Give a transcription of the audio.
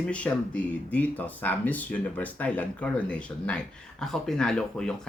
Michelle Dee dito sa Miss Universe Thailand Coronation Night. Ako, pinalo ko yung